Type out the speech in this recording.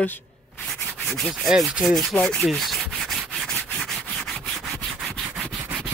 And just agitate it like this.